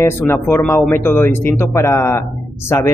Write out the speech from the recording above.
Una forma o método distinto para saber.